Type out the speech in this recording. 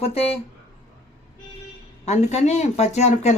పోతే అందుకని పచ్చిమిరపకాయలు.